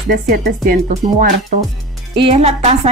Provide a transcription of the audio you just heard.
de 700 muertos y es la tasa